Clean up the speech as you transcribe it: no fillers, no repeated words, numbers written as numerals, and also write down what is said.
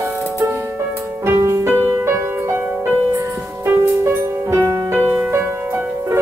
(no speech)